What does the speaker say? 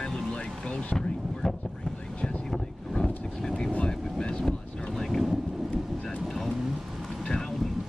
Island Lake, Bow Spring, Wharton Spring Lake, Jesse Lake, around 6:55 with Mespa Star Lake. Is that Taunton? Town.